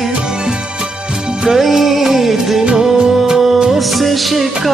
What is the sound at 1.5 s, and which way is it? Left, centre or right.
Music, centre.